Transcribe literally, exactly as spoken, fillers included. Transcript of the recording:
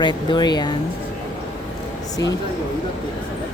Red durian. See?